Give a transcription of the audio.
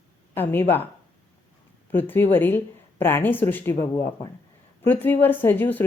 Amoeba. पृथ्वीवरील प्राणीसृष्टी बघू आपण. पृथ्वीवर सजीव.